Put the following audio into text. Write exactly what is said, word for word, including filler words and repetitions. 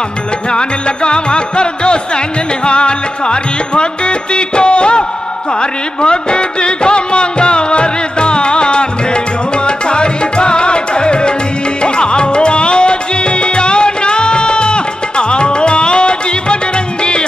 मिल ध्यान लगावा कर दो सैन निहाल। थारी भक्ति को थारी भक्ति को मांगा वरदान। मैं जोवा थारी बाटड़ी। आओ आओ जी आओ ना, आओ आओ जी बजरंगी।